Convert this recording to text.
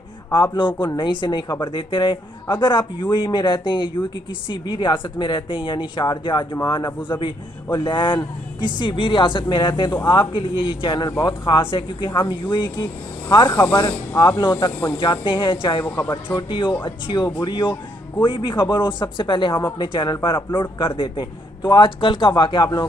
आप लोगों को नई से नई खबर देते रहें। अगर आप यूएई में रहते हैं या यूएई की किसी भी रियासत में रहते हैं, यानी शारजा, अजमान, अबू ज़बी और लैन, किसी भी रियासत में रहते हैं, तो आपके लिए ये चैनल बहुत ख़ास है, क्योंकि हम यूएई की हर ख़बर आप लोगों तक पहुंचाते हैं, चाहे वो ख़बर छोटी हो, अच्छी हो, बुरी हो, कोई भी खबर हो, सबसे पहले हम अपने चैनल पर अपलोड कर देते हैं। तो आज कल का वाक़या आप लोगों।